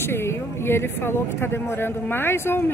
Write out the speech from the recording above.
Cheio, e ele falou que tá demorando mais ou